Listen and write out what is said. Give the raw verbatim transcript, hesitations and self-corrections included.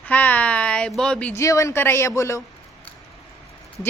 हाय बॉबी, जेवण कराया बोलव.